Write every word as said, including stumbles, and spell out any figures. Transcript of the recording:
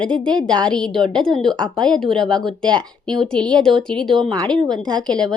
ನಡೆದಿದ್ದೇ ದಾರಿ ದೊಡ್ಡದೊಂದು ಅಪಾಯ ದೂರವಾಗುತ್ತೆ. ನೀವು ತಿಳಿಯದೋ ತಿಳಿದೋ ಮಾಡಿರುವಂತಹ ಕೆಲವೊಂದು.